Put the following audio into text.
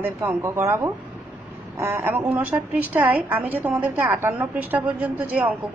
তোমাদেরকে অঙ্ক করাবো। এবং 59 পৃষ্ঠায় আমি যে তোমাদেরকে 58 পৃষ্ঠা পর্যন্ত যে অঙ্ক।